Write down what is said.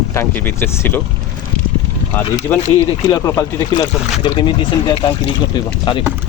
টাঙ্কির ভিতরে ছিল। আর এই জীবন এই ক্লিয়ার করো, পাল্টিটা ক্লিয়ার করো, এটা মেডিসিন দিয়ে টাঙ্কি করতে হইব। আর।